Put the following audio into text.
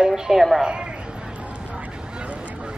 Shamrock.